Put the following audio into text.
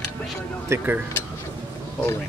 Thicker O-ring.